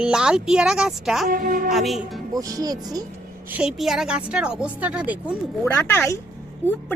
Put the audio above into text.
লাল পেয়ারা গাছটা আমি বসিয়েছি, সেই পেয়ারা গাছটার অবস্থাটা দেখুন, গোড়াটাই উপড়ে।